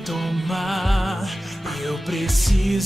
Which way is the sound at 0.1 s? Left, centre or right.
Centre.